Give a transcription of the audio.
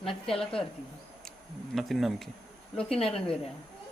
নাতি চালাতো আর কি। নাতির নাম কি? লক্ষ্মীনারায়ণ বেরা।